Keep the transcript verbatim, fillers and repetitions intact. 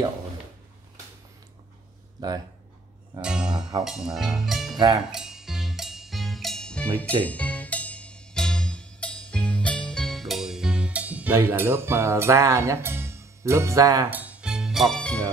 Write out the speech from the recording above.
Đây, à, họng à, rang mới chỉnh. Rồi đây là lớp à, da nhé, lớp da bọc.